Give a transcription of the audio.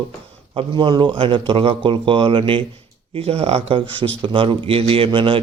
అభిమానులు ఆయన త్వరగా కోలుకోవాలని ఇక ఆకాంక్షిస్తున్నారు. ఏది ఏమైనా.